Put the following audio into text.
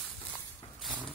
Đó.